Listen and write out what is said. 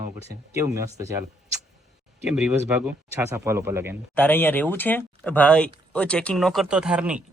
પડશે. કેવું મસ્ત છે. હાલો, કેમ રિવર્સ ભાગો? છાસા પાલો પલક એમ. તારે અહીંયા રહેવું છે ભાઈ? ઓ, ચેકિંગ ન કરતો થારની.